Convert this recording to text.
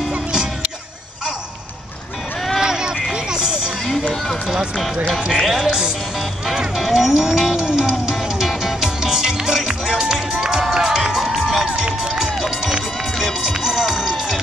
That's the last one because I got you. Siempre te amé, pero callé, no pude demostrarte.